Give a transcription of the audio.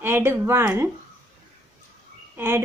Add 1, add.